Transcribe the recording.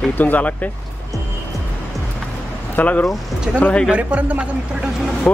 इथून जा लागते. चला करू, चला हे इकडे. मरेपर्यंत माझा मित्र ठेवशील ना? हो.